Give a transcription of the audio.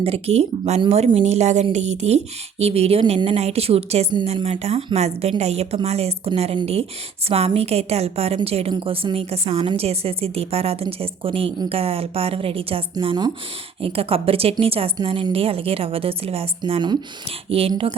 అందరికీ one more mini లాగండి ఇది. ఈ వీడియో నిన్న నైట్ షూట్ చేసిందనమాట. మా హస్బెండ్ అయ్యప్ప మాల వేసుకున్నారండి. స్వామికి అయితే అల్పాహారం చేయడం కోసం ఇక స్నానం చేసేసి దీపారాధన చేసుకొని ఇంకా అల్పాహారం రెడీ చేస్తున్నాను. ఇంకా కొబ్బరి చట్నీ చేస్తున్నానండి. అలాగే రవ్వ దోశలు వేస్తున్నాను. ఏంటో.